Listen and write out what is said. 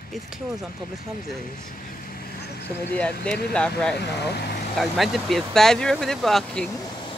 It's closed on public holidays. So we are dead with laugh right now. Because I might pay €5 for the parking.